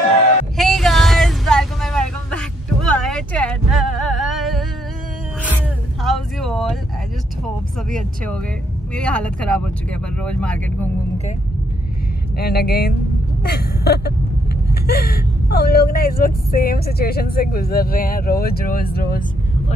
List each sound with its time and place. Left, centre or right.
0.6 s vehicle: centre
6.0 s a sound: centre
7.4 s speech: centre
12.4 s speech: left
13.4 s vehicle: left
14.7 s speech: left